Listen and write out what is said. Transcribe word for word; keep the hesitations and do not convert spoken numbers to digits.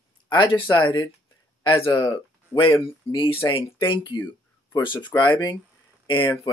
I decided, as a way of me saying thank you for subscribing and for